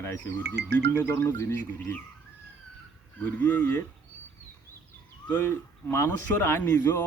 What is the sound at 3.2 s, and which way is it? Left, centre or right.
Speech, left.